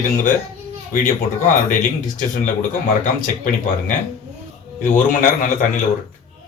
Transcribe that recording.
Video போட்டிருக்கோம். அதனுடைய link டிஸ்கிரிப்ஷனில் கொடுக்கும், மறக்காமல் செக் பண்ணி பாருங்கள். இது 1 மணி நேரம் நல்லா தண்ணியில் ஒரு.